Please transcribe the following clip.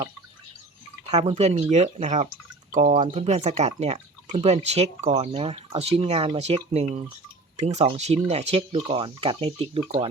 ถ้าเพื่อนๆมีเยอะนะครับ ก่อนเพื่อนๆสกัดเนี่ย เพื่อนๆเช็คก่อนนะ เอาชิ้นงานมาเช็ค1 ถึง 2 ชิ้นเนี่ยเช็คดูก่อน กัดในติกดูก่อน